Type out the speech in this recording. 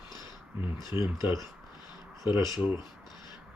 Він так хорошо.